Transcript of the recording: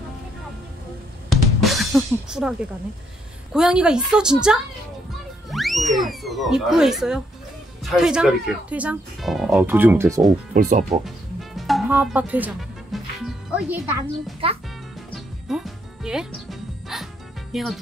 쿨하게 가네. 고양이가 있어 진짜? 입구에 있어서. 입구에 있어요. 차에서 퇴장? 기다릴게. 퇴장? 도저히 못했어. 어우, 벌써 아파. 엄마 아빠 퇴장. 얘 남일까? 어? 얘? 얘가.